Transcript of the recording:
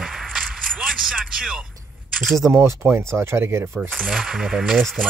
One shot kill. This is the most points, so I try to get it first, you know? And if I miss, then